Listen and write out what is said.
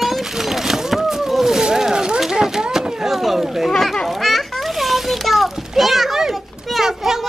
Look at that. Hello, baby doll. Hello, baby doll. Says hello.